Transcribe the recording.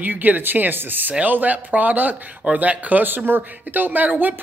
You get a chance to sell that product or that customer. It don't matter what